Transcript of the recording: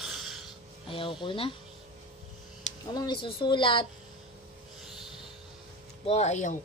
Ayaw ko na. Anong isusulat? Ba, ayaw.